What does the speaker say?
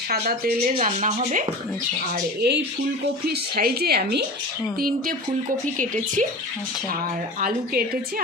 সাদা তেলে রান্না হবে। আর এই ফুলকপির সাইজে আমি 3টে ফুলকপি কেটেছি আর আলু কেটেছি।